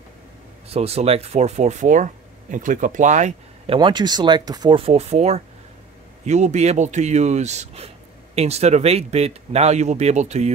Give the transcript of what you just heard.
So select 444 and click apply. And once you select the 444, you will be able to use, instead of 8-bit, now you will be able to